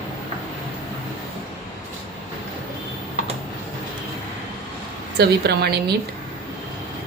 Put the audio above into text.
चवीप्रमाणे मीठ.